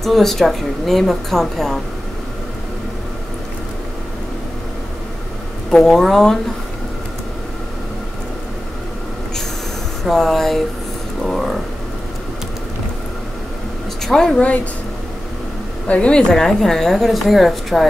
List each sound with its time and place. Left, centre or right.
0.0 s a woman's voice: centre
5.7 s speech: centre
10.0 s a woman's voice: centre
14.0 s speech: centre
14.4 s speech: left
15.9 s speech: centre